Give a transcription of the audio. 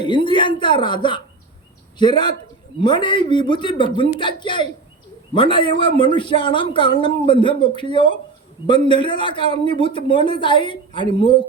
इंद्रियांचा राजा. शरीरात मन हे विभूती भगवंताची आहे. मना एव मनुष्याणाम कारणम बंध मोक्षयो. बंधनाला कारणीभूत मनच आहे आणि मोक्ष.